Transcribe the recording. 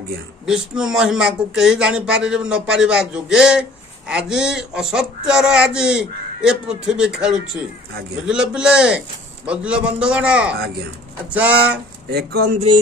ବିଷ୍ଣୁ ମହିମାକୁ କେହି ଜାଣିପାରି ନ ପାରିବା ଯୋଗେ ଆଜି ଅସତ୍ୟର ଆଜି ଏ ପୃଥିବୀ ଖେଳୁଛି। ବୁଝିଲେ ପିଲେ? ବୁଝିଲେ ବନ୍ଧୁଗଣ? ଆଚ୍ଛା। ଏକନ୍ଦ୍ରି।